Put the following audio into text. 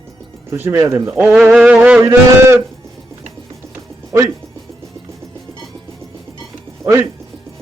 조심해야 됩니다. 어어어어, 이래! 어이! 어이!